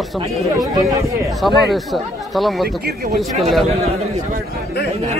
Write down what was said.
వర్షం కురిపిస్తూ సమావేశ స్థలం వద్దకు తీసుకెళ్లారు.